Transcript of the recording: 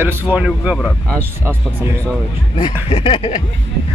Рисувал никога, брат. Аз пък съм рисувал вече.